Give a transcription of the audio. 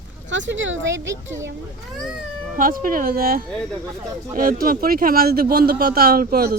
হসপিটালে যাই দেখি। হসপিটালে যায় তোমার পরীক্ষার মাঝে যদি বন্ধ পাও তাহলে পরে তো।